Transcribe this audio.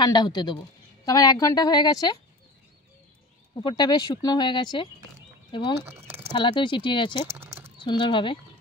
ঠান্ডা হতে দেবো। তো আমার 1 ঘন্টা হয়ে গেছে, উপরটা বেশ শুকনো হয়ে গেছে এবং থালাতেও চিটিয়ে গেছে সুন্দরভাবে।